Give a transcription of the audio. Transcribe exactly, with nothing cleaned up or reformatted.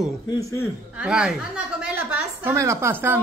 Sì, sì. Vai. Anna, Anna, com'è la pasta? Com'è la pasta?